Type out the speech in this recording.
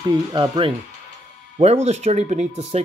bring? Where will this journey beneath the